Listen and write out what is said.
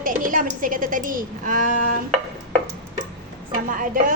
Teknik lah macam saya kata tadi. Sama ada.